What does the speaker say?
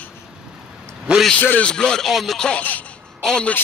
When he shed his blood on the cross, on the